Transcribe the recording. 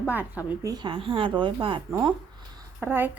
บาทค่ะพี่ๆค่ะ500 บาทเนาะ ราย